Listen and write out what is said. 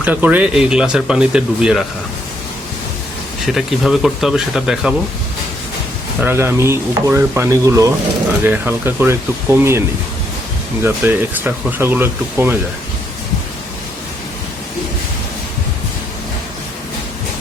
উল্টা করে এই গ্লাসের পানিতে ডুবিয়ে রাখা। সেটা কিভাবে করতে হবে সেটা দেখাবো। তার আগে আমি উপরের পানিগুলো আগে হালকা করে একটু কমিয়ে নিই, যাতে এক্সট্রা খোসাগুলো একটু কমে যায়।